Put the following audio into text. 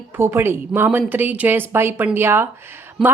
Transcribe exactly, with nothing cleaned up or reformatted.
ફોફડી, મહામંત્રી જયેશભાઈ પંડ્યા.